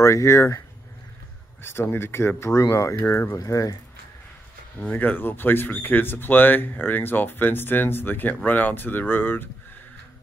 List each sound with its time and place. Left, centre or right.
0.0 s speech: left
1.6 s speech: left
4.7 s speech: left